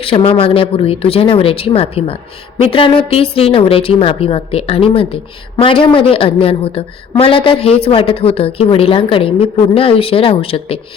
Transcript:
क्षमा मागण्यापूर्वी तुझ्या नवऱ्याची माफी माग. मित्रांनो, ती स्त्री नवऱ्याची माफी मागते आणि म्हणते, माझ्यामध्ये अज्ञान होतं. मला तर हेच वाटत होतं की वडिलांकडे मी पूर्ण आयुष्य राहू शकते.